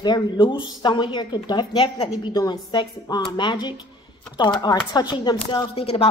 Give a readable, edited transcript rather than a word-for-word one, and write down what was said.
Very loose. Someone here could definitely be doing sex magic or touching themselves, thinking about